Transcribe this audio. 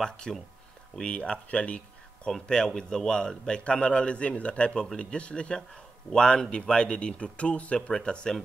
Vacuum. We actually compare with the world. Bicameralism is a type of legislature, one divided into two separate